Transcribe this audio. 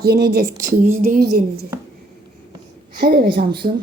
Yeneceğiz ki %100 yeneceğiz. Hadi be Samsun.